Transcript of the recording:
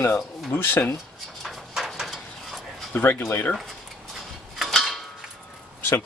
Going to loosen the regulator. Simply.